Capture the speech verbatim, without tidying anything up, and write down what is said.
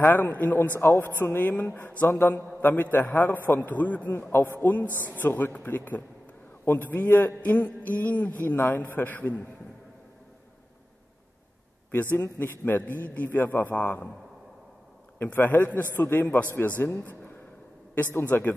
Herrn in uns aufzunehmen, sondern damit der Herr von drüben auf uns zurückblicke und wir in ihn hinein verschwinden. Wir sind nicht mehr die, die wir waren. Im Verhältnis zu dem, was wir sind, ist unser